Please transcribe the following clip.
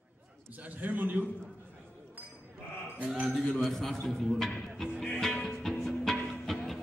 Dus hij is helemaal nieuw. En die willen wij graag even horen.